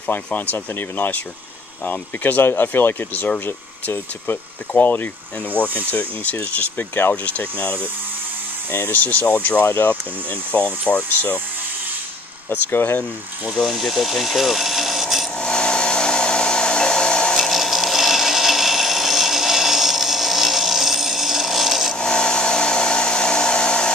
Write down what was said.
If I can find something even nicer, because I feel like it deserves it to put the quality and the work into it. You can see there's just big gouges taken out of it, and it's just all dried up and falling apart. So let's go ahead and we'll go ahead and get that taken care of.